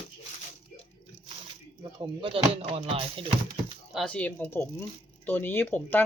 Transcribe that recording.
แล้วผมก็จะเล่นออนไลน์ให้ดู RCM ของผมตัวนี้ผมตั้ง